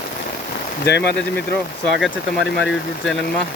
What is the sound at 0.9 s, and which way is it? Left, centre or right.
Speech, left.